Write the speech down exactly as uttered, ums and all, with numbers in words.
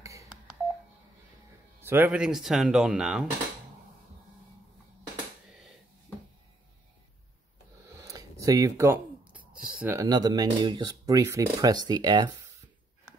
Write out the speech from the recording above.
So everything's turned on now. So you've got just another menu, just briefly press the F.